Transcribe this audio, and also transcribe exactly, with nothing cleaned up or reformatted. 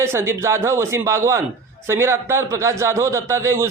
Sandeep Jadhav, Wasim Bagwan, Sameer Attar, Prakash Jadhav, Dattatray.